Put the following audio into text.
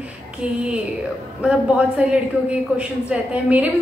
कि मतलब बहुत सारी लड़कियों के क्वेश्चंस रहते हैं, मेरे भी।